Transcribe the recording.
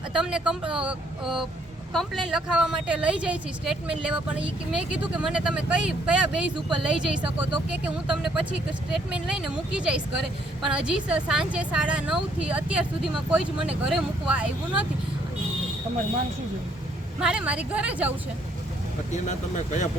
તમને કમ્પ્લેન લખાવવા માટે લઈ જાય છે, સ્ટેટમેન્ટ લેવા. પણ એ મેં કીધું કે મને તમે કયા બેઝ ઉપર લઈ જઈ શકો? તો કે હું તમને પછી સ્ટેટમેન્ટ લઈને મૂકી જઈશ ઘરે. પણ હજી સાંજે 9:30થી અત્યાર સુધીમાં કોઈ જ મને ઘરે મૂકવા આવ્યું નથી. તમારી માંગ શું છે? મારે મારી ઘરે જવું છે. અત્યારના તમે કયા?